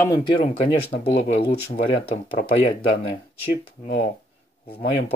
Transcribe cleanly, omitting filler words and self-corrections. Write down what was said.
Самым первым, конечно, было бы лучшим вариантом пропаять данный чип, но в моем